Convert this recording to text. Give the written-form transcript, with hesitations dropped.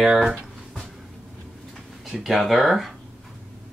Hair together.